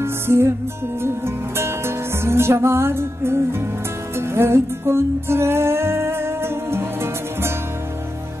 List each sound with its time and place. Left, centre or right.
0.0 s music: right